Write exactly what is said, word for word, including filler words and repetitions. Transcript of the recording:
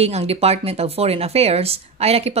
Ang Department of Foreign Affairs ay nakipag